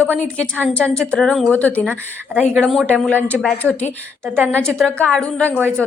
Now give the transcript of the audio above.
पण इतके छान छान चित्र रंगवत होती ना. आता इकडं मोठ्या मुलांची बॅच होती, तर त्यांना चित्र काढून रंगवायचं.